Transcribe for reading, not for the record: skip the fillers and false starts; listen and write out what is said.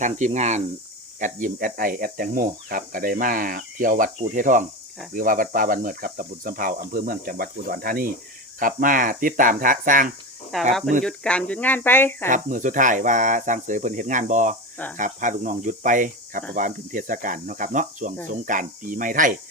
ทางทีมงานแอดยิมแอดไอแอดแตงโมครับก็ได้มาเที่ยววัดปูเททอง ค่ะ หรือว่าวัดป่าบ้านเมิดครับตำบลสำเภาอำเภอเมืองจังหวัดอุดรธานีครับมาติดตามทะสร้าง ค่ะว่าเพิ่นหยุดการหยุดงานไปค่ะ ครับมือสุดท้ายว่าสร้างเสยเพิ่นเฮ็ดงานบ่ ค่ะ ครับพาลูกน้องหยุดไปครับเพราะว่ามันเป็นเทศกาลเนาะครับเนาะช่วง ค่ะ สงกรานต์ปีใหม่ไทย